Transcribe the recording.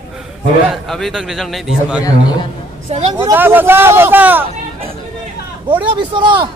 अभी तक रिजल्ट नहीं दिया, बाद में। 702. বঢ়িয়া বিচৰা।